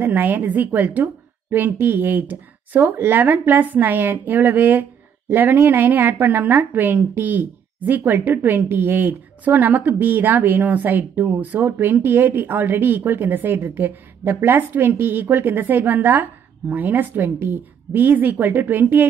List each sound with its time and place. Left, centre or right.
0.0 s a woman's voice: right